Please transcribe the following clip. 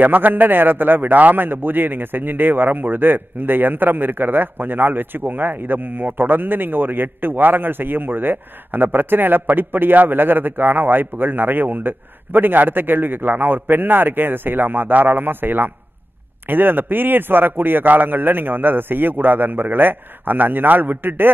யமகண்ட நேரத்தில் விடாமல் இந்த பூஜையை நீங்கள் செஞ்சுட்டே வரும்பொழுது இந்த யந்திரம் இருக்கிறத கொஞ்ச நாள் வச்சுக்கோங்க. இதை தொடர்ந்து நீங்கள் ஒரு 8 வாரங்கள் செய்யும் பொழுது அந்த பிரச்சனையில் படிப்படியாக விலகிறதுக்கான வாய்ப்புகள் நிறைய உண்டு. இப்போ நீங்கள் அடுத்த கேள்வி கேட்கலாம், நான் ஒரு பெண்ணாக இருக்கேன், இதை செய்யலாமா? தாராளமாக செய்யலாம். இதில் அந்த பீரியட்ஸ் வரக்கூடிய காலங்களில் நீங்கள் வந்து அதை செய்யக்கூடாது நண்பர்களே. அந்த 5 நாள் விட்டுட்டு.